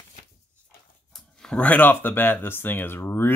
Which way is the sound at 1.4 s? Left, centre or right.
Left.